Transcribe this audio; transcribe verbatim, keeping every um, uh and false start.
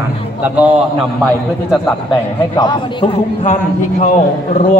แล้วก็นำไปเพื่อที่จะตัดแบ่งให้กับทุกๆท่านที่เข้าร่วม